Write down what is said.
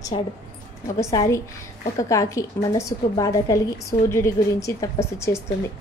ఒకసారి ఒక కాకి మనసుకు బాధ కలిగి సూర్యుడి గురించి తపస్సు చేస్తుంది.